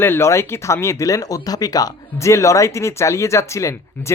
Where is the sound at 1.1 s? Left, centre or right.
Left.